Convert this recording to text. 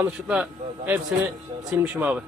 Yanlışlıkla hepsini silmişim abi.